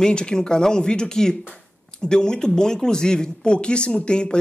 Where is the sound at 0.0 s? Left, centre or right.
Centre.